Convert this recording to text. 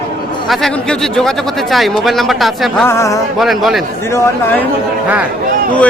আচ্ছা, এখন কেউ যদি যোগাযোগ করতে চায়, মোবাইল নাম্বারটা আছে আপনার? হ্যাঁ। বলেন বলেন। 019 হ্যাঁ। 2।